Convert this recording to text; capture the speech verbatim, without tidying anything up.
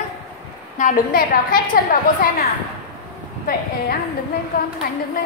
Nào đứng đẹp nào, khép chân vào cô xem nào. Vậy An đứng lên con, Khánh đứng lên.